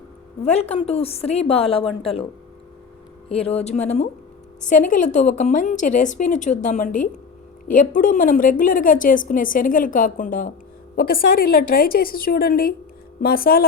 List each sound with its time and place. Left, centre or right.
0.4 s a woman's voice: left
3.2 s a woman's voice: left
11.5 s a woman's voice: left